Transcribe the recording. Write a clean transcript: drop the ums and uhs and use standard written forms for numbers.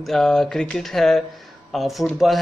Cricket है, football.